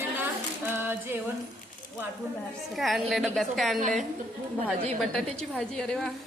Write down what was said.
जेवण वाटून. काय आणलंय डब्यात? काय आणलंय? भाजी, बटाट्याची भाजी. अरे वा.